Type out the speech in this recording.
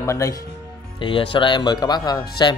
Mini. Thì sau đây em mời các bác xem.